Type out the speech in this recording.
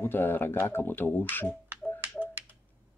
Кому-то рога, кому-то уши.